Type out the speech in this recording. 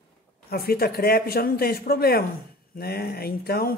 A fita crepe já não tem esse problema, né? Então,